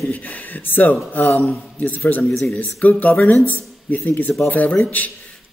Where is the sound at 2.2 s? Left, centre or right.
Centre.